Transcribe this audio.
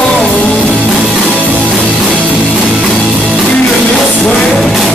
Feeling this way.